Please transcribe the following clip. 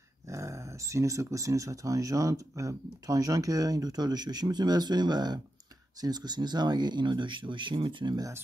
سینوس و کوسینوس و تانژانت. تانژانت که این دوتا رو داشته باشیم می‌تونیم به دست بیاریم و سینوس کوسینوس هم اگه اینو داشته باشیم می‌تونیم به دست.